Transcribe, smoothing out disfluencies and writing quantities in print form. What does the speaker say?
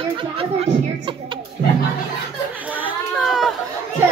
You're gathered here today.